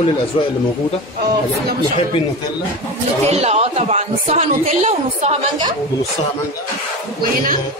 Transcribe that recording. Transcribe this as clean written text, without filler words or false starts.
الأذواق اللي موجودة. بسم الله ما شاء محب النوتيلا. نوتيلا، طبعا نصها نوتيلا ونصها مانجا. ونصها مانجا. وهنا؟